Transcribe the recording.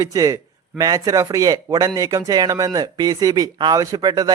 Match റഫറിയെ ഉടൻ നീക്കം ചെയ്യണമെന്ന് PCB ആവശ്യപ്പെട്ടതായി.